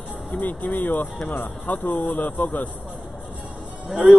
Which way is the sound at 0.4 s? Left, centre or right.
Left.